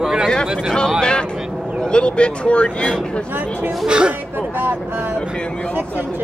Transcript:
We have to come back a little bit toward you. Not too high, but about 6 inches.